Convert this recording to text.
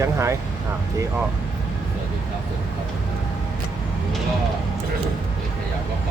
ยงหายเจอ้อ สวัสดีครับสวัสดีครับ ก็ ขยับว่า